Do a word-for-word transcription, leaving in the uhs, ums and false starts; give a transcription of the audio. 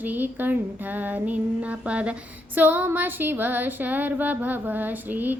ಶ್ರೀಕಂಠ ನಿನ್ನ ಪದ. ಸೋಮ ಶಿವ ಶರ್ವಭವ ಶ್ರೀ.